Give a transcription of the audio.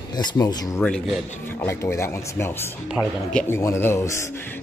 That smells really good. I like the way that one smells. I'm probably gonna get me one of those.